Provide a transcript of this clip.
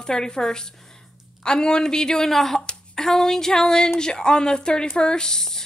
31st. I'm going to be doing a Halloween challenge on the 31st.